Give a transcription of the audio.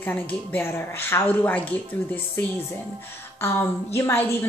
Going to get better? How do I get through this season? You might even